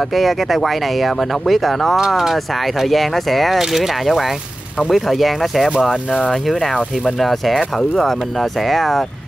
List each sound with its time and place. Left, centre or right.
0.1 s speech: centre
5.9 s speech: centre
6.4 s speech: centre